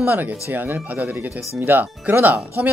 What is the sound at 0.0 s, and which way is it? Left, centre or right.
Speech, right.